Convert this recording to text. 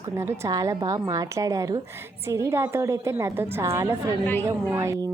చాలా బాగా మాట్లాడారు. సిరి రాథోడ్ అయితే నాతో చాలా ఫ్రెండ్లీగా మూవ్ అయ్యింది.